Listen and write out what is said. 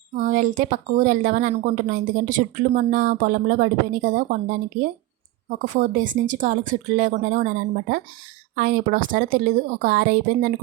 వెళ్తే పక్క ఊరు వెళ్దామని అనుకుంటున్నాం. ఎందుకంటే చుట్లు మొన్న పొలంలో పడిపోయినాయి కదా కొనడానికి. ఒక 4 డేస్ నుంచి కాలుకు చుట్లు లేకుండానే ఉన్నాను అనమాట. ఆయన ఎప్పుడు వస్తారో తెలీదు. ఒక 6 అయిపోయింది.